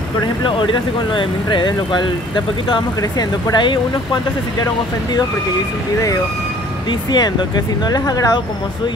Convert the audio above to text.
Por ejemplo, ahorita estoy con lo de mis redes, lo cual de a poquito vamos creciendo. Por ahí unos cuantos se sintieron ofendidos porque yo hice un video diciendo que si no les agrado como soy.